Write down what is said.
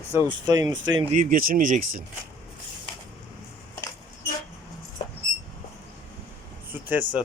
Ustayım ustayım deyip geçinmeyeceksin. Su tesisatı.